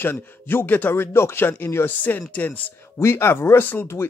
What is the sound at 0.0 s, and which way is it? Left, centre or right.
Speech, left.